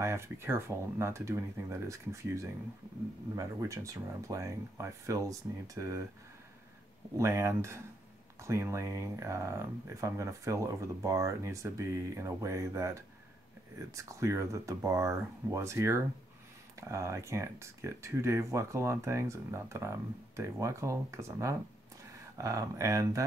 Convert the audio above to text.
I have to be careful not to do anything that is confusing, no matter which instrument I'm playing. My fills need to land cleanly. If I'm going to fill over the bar, it needs to be in a way that it's clear that the bar was here. I can't get too Dave Weckl on things, and not that I'm Dave Weckl, because I'm not. And that